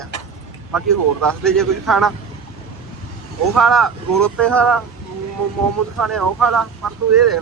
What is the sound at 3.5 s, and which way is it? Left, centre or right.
Speech, centre.